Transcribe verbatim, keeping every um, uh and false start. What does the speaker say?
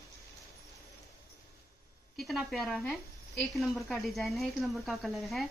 कितना प्यारा है, एक नंबर का डिजाइन है, एक नंबर का कलर है।